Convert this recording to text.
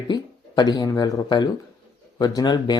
15,000 రూపాయలు. ఒరిజినల్.